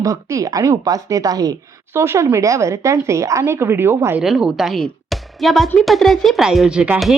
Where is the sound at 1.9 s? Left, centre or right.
Right.